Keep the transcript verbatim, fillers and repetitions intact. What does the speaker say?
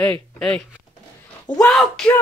Hey, hey. Welcome!